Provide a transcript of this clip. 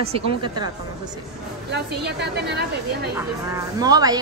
Así como que te la tomas así. La silla te va a tener las bebidas ahí. Ah, no, va a llegar.